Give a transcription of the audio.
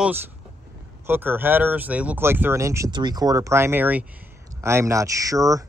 Hooker headers. They look like they're 1 3/4 inch primary. I'm not sure.